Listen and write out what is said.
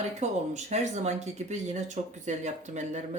Harika olmuş. Her zamanki gibi yine çok güzel yaptım, ellerime.